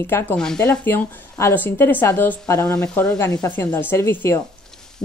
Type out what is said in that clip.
Con antelación a los interesados para una mejor organización del servicio.